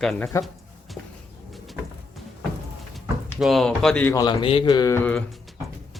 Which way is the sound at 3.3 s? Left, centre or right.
Centre.